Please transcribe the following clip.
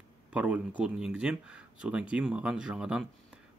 Паролін, кодын енгіземін. Содан кейін маған жаңадан.